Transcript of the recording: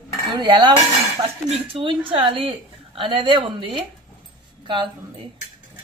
చూడు ఎలా ఉంది, ఫస్ట్ మీకు చూపించాలి అనేదే ఉంది. కాలుతుంది.